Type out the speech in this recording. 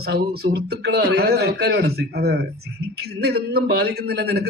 സുഹൃത്തുക്കളോ അറിയാത്ത ആൾക്കാരുമാണ്. അതെ അതെ. എനിക്ക് ഇന്ന് ഇതൊന്നും ബാധിക്കുന്നില്ല, നിനക്ക്.